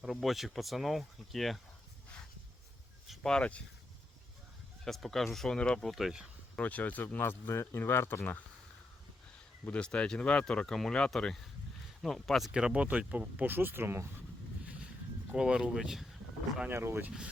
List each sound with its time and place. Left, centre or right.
0.0 s speech: centre
3.2 s speech: centre
4.9 s speech: centre
5.9 s speech: centre
6.6 s speech: left
9.6 s speech: centre
12.5 s speech: centre; by 14.1 s right
15.4 s speech: centre
16.6 s speech: right